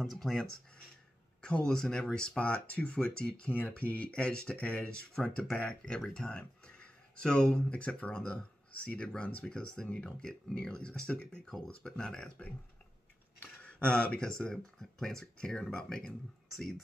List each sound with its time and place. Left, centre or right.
0.0 s speech: centre
1.7 s speech: centre
13.8 s speech: centre